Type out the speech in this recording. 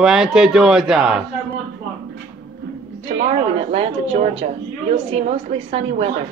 Atlanta, Georgia. Tomorrow in Atlanta, Georgia, you'll see mostly sunny weather.